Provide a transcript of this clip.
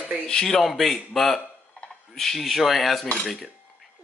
She don't bake, but she sure ain't asked me to bake it.